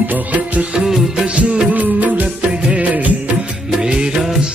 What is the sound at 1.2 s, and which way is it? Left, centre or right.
Music, right.